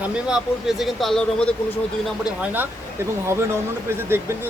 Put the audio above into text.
শামীমা আপুর পেজে কিন্তু আল্লাহর রহমতে কোনো সময় 2 নম্বরে হয় না এবং হবে না। অন্য পেজে দেখবেন কিন্তু।